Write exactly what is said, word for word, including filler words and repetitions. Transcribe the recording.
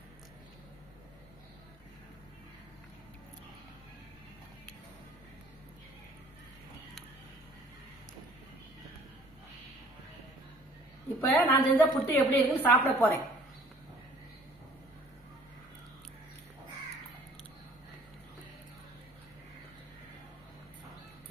இப்போ நான் செஞ்ச புட்டு எப்படி இருக்குன்னு சாப்பிட போறேன்.